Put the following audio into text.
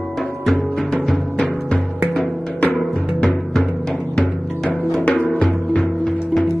(no speech)